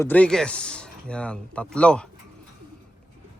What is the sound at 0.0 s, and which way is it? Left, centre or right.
Speech, centre.